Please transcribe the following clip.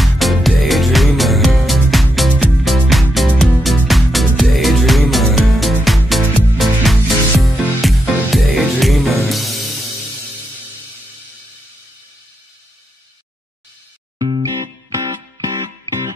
I'm a daydreamer. I'm a daydreamer. I'm a daydreamer.